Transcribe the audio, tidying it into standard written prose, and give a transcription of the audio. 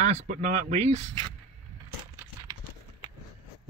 Last but not least,